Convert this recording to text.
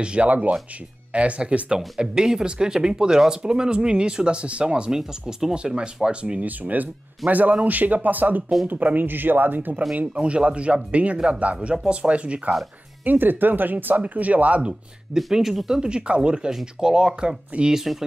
Gela glote. Essa é a questão. É bem refrescante, é bem poderosa, pelo menos no início da sessão, as mentas costumam ser mais fortes no início mesmo, mas ela não chega a passar do ponto pra mim de gelado, então pra mim é um gelado já bem agradável, eu já posso falar isso de cara. Entretanto, a gente sabe que o gelado depende do tanto de calor que a gente coloca, e isso influencia.